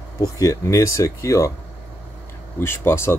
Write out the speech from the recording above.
Porque nesse aqui, ó, o espaçador.